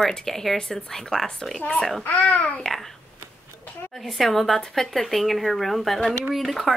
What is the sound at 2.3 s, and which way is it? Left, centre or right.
Babbling, left.